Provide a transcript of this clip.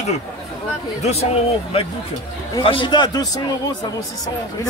2. 200 euros, MacBook. Rachida, 200 euros, ça vaut 600.